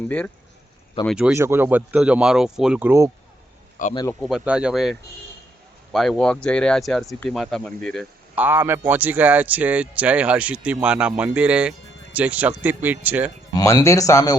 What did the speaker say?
મંદિર તમે જોઈ શકો છો, બધો જ અમારો ફૂલ ગ્રુપ. અમે લોકો બધા જ હવે બાય વોક જઈ રહ્યા છે હરસિદ્ધિ માતા મંદિરે. આ અમે પહોંચી ગયા છે જય હરસિદ્ધિ માના મંદિરે, જે એક શક્તિપીઠ છે. મંદિર સામે.